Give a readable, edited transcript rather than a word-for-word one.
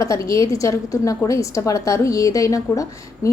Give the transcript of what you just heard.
ఏది జరుగుతున్నా కూడా ఇష్టపడతారు. ఏదైనా కూడా.